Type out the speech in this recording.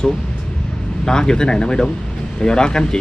Xuống. Đó, như thế này nó mới đúng. Thì do đó các anh chị.